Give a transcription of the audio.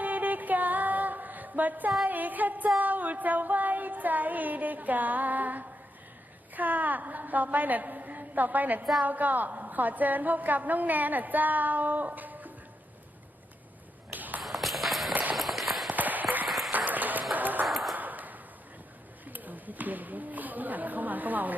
ได้กา บ่ใจ้ข้าเจ้าจะไว้ใจ๋ได้กา ค่ะ ต่อไปนะเจ้าก็ขอเจิญพบกับน้องแนนนะเจ้า เข้ามาก็เมา